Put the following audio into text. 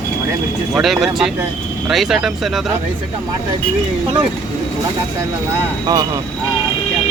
ವಡೆ, ಮಿರ್ಚಿ. ವಡೆ, ಮಿರ್ಚಿ, rice items ಏನಾದರೂ? Rice item ಮಾಡ್ತಾ ಇದ್ದೀವಿ, ಇದು ಕೊಡಕ್ಕಾಗ್ತಾ ಇಲ್ಲಲ್ಲ. ಹಾಂ ಹಾಂ. ಅದಕ್ಕೆ.